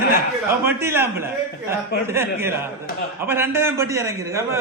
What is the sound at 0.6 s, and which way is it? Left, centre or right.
A man's voice, centre.